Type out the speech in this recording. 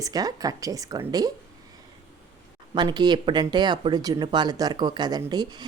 Cut చేసుకోండి. మనకి ఎప్పుడంటే అప్పుడు జున్ను పాలు దొరకవు కదండి.